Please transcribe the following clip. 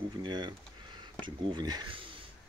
Głównie, czy głównie.